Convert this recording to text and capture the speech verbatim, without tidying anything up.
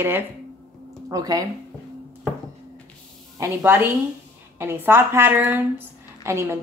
Okay? Anybody, any thought patterns, any